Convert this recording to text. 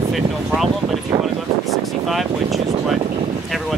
Fit no problem, but if you want to go up to the 65, which is what everyone